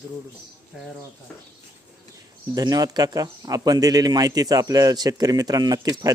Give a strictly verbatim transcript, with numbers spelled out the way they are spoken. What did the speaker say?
दृढ तयार होतात. धन्यवाद काका, आपण दिलेली माहितीचा आपल्या शेतकरी मित्रांना नक्कीच फायदा.